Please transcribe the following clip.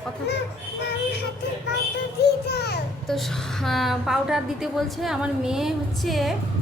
কথা তো পাউডার দিতে বলছে। আমার মেয়ে হচ্ছে।